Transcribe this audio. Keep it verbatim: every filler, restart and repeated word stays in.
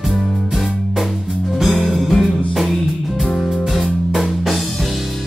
We will see.